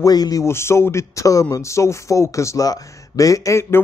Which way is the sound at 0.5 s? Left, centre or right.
Left.